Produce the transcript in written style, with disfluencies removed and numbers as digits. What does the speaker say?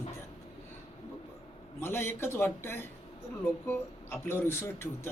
मला एकच वाटतं आहे, तर लोक आपल्यावर विश्वास ठेवतात.